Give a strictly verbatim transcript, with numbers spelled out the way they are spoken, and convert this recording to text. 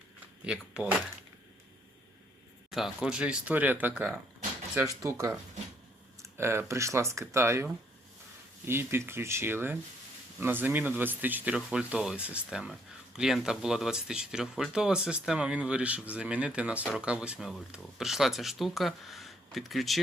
Як поле. Так, отже, історія така. Ця штука е, прийшла з Китаю, її підключили на заміну двадцятичотирьохвольтової системи. У клієнта була двадцятичотирьохвольтова система, він вирішив замінити на сороковосьмивольтову. Прийшла ця штука, підключили.